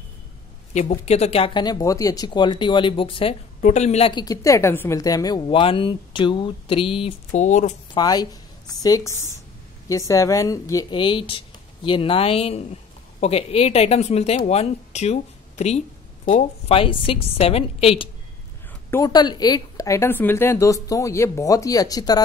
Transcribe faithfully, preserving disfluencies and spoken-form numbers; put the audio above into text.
ये बुक के तो क्या कहने, बहुत ही अच्छी क्वालिटी वाली बुक्स है। टोटल मिला के कितने आइटम्स मिलते हैं हमें? One two three four five six, ये सेवन, ये एट, ये nine, okay eight items मिलते हैं। One two three four five six seven eight, total eight items मिलते हैं दोस्तों। ये बहुत ही अच्छी तरह।